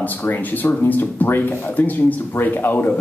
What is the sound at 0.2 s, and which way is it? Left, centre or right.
Speech, left.